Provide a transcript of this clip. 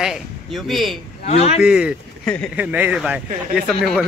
UP. UP. नहीं रे भाई, ये सब नहीं बोल.